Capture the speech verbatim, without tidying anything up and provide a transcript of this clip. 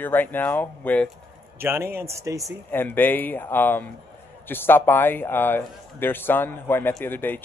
Here right now with Johnny and Stacy. And they um, just stopped by. Uh, their son, who I met the other day,